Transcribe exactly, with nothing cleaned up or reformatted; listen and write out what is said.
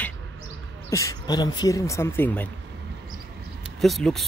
But I'm fearing something, man. This looks